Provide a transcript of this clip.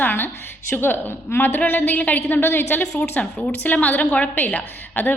ആണ്. ഷുഗർ മധുരമുള്ള എന്തെങ്കിലും കഴിക്കുന്നുണ്ടോ എന്ന് ചോദിച്ചാൽ ഫ്രൂട്ട്സാണ്. ഫ്രൂട്ട്സിലെ മധുരം കുഴപ്പമില്ല, അത്.